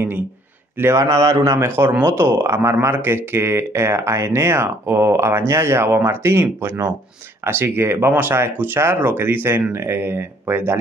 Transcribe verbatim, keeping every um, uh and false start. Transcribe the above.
¿Le van a dar una mejor moto a Marc Márquez que eh, a Enea o a Bagnaia o a Martín? Pues no. Así que vamos a escuchar lo que dicen eh, pues.